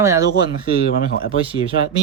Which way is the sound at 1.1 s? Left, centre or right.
Left.